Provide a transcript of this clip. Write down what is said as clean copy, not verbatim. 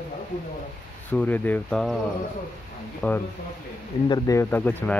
सूर्य देवता और इंद्र देवता कुछ।